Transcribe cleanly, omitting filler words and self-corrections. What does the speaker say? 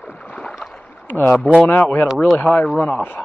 blown out. We had a really high runoff.